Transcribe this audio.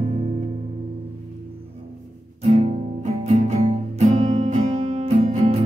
(no speech)